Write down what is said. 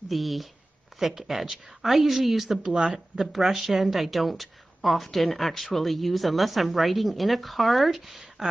the thick edge. I usually use the brush end. I don't often actually use, unless I'm writing in a card.